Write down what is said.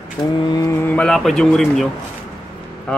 Kung malapad yung rim nyo.